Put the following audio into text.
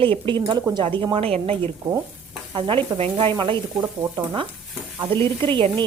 எப்படி இருந்தாலும் கொஞ்சம் அதிகமான எண்ணெய் இருக்கும். அதனால் இப்போ வெங்காயமெல்லாம் இது கூட போட்டோன்னா அதில் இருக்கிற எண்ணெய்.